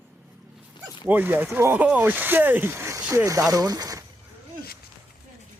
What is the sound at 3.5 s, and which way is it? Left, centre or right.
Speech, right.